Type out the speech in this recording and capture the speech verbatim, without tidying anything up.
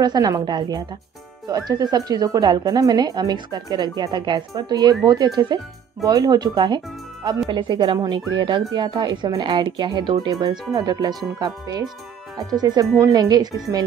थोड़ा सा नमक डाल दिया था। तो अच्छे से सब चीज़ों को डालकर ना मैंने मिक्स करके रख दिया था गैस पर। तो ये बहुत ही अच्छे से बॉईल हो चुका है। अब पहले से गर्म होने के लिए रख दिया था। इसमें मैंने ऐड किया है दो टेबल स्पून अदरक लहसुन का पेस्ट। अच्छे से इसे भून लेंगे, इसकी स्मेल।